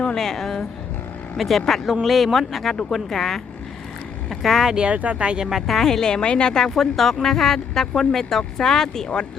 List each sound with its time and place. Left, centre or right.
0.0 s a woman's voice: centre
5.5 s speech: centre